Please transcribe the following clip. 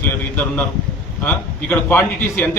లేరు, ఇద్దరు ఉన్నారు. ఇక్కడ క్వాంటిటీస్ ఎంత?